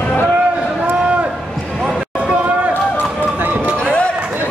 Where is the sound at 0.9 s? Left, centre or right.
Right.